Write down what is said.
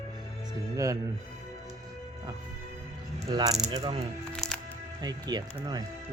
สีเงิน รันก็ต้อง ให้เกียรติซะหน่อย